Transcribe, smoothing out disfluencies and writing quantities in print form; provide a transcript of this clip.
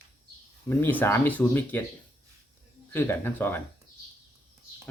มันมี3มี0มี7คือกันทั้งสองอัน